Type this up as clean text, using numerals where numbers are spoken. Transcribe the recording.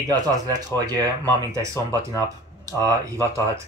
Az az lett, hogy ma, mint egy szombati nap a hivatalt.